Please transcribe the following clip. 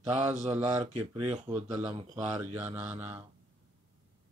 تا زه لار کې پرېښودلم خوار جانانه.